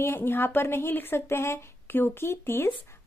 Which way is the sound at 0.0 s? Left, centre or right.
Left.